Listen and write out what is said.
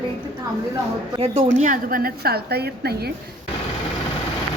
इथे थांबलेलो आहोत. या दोन्ही आजोबांना चालता येत नाहीये.